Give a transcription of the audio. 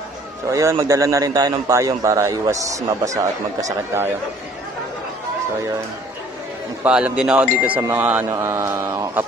So ayun, magdala na rin tayo ng payong para iwas mabasa at magkasakit tayo. So ayun. Nagpaalam din ako dito sa mga ano.